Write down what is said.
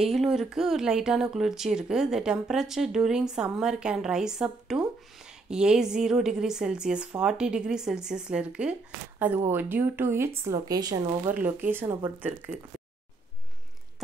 வெயிலும் இருக்குது, ஒரு லைட்டான குளிர்ச்சி இருக்குது. The temperature during summer can rise up to 0 degree Celsius, 40 degree செல்சியஸில் இருக்குது. அது due to its location, ஒவ்வொரு லொக்கேஷனை பொறுத்து இருக்குது.